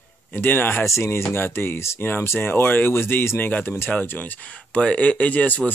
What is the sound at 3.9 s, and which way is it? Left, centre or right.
Speech, left.